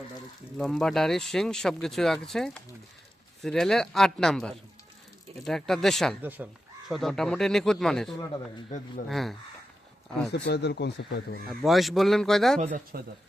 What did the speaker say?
লম্বা দাড়ি, শিং সব কিছু আছে। সিরিয়ালের 8 নাম্বার, এটা একটা দেশাল। দেশাল, 6 দাঁত। মোটামুটি নিখুঁত মানের। তোলাটা দেখেন, বেদগুলো। হ্যাঁ। কনসেপ্ট করে কনসেপ্ট করে। আর বয়স বললেন কয় দাঁত? 6 দাঁত, 6 দাঁত।